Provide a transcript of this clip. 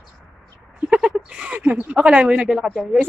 Akala mo yung naglalakad kami. Yung isa.